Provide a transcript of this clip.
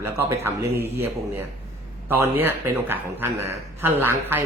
แล้วก็ไปทำเรื่องเหี้ยๆพวกเนี้ย ตอนเนี้ยเป็นโอกาสของท่านนะ ท่านล้างไพ่